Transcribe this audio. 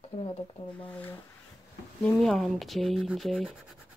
Kradek normalnie. Nie miałem gdzie indziej.